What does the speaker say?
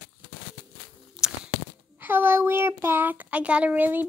Hello, we're back. I got a really